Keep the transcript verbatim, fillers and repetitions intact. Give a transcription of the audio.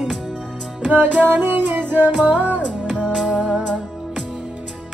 न जाने ये जमाना।